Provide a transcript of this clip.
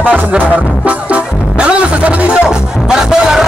Me mandamos el saludito para toda la raza.